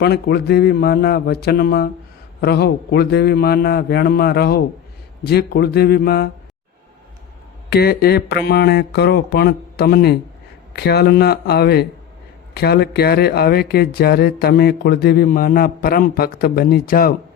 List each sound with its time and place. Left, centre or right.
0.0 s speech: left
7.7 s speech: left